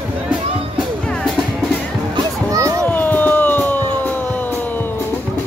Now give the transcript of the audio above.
Oh.